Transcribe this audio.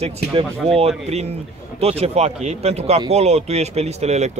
Secții de vot, prin tot ce fac ei, pentru că acolo tu ești pe listele electorale.